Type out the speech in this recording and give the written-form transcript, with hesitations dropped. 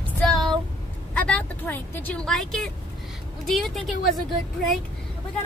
So, about the prank, did you like it? Do you think it was a good prank? We're gonna